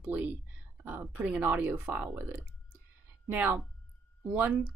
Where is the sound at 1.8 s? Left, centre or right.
Centre.